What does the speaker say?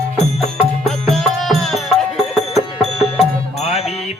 பாவி.